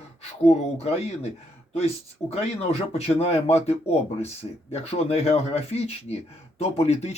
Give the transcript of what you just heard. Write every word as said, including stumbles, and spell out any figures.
Шкуру України. Тобто Україна вже починає мати обриси, якщо не географічні, то політичні.